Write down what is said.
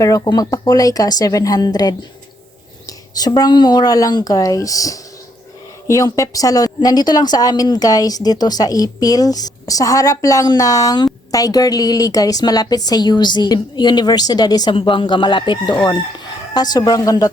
Pero kung magpakulay ka, 700. Sobrang mura lang, guys. Yung Pep Salon, nandito lang sa amin, guys, dito sa Ipil. Sa harap lang ng Tiger Lily, guys, malapit sa UZ, Universidad de Zamboanga, malapit doon. At sobrang ganda.